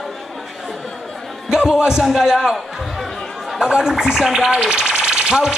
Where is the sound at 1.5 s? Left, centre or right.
Centre.